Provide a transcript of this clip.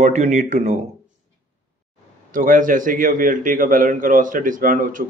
What you need to know. तो guys जैसे कि अब VLT का वैलोरेंट का रोस्टर डिसबैंड हो चुका।